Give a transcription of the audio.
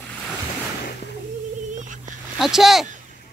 Ache.